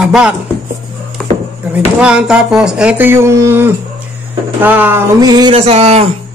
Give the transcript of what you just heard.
Back. Gamitin. Tapos, ito yung humihila sa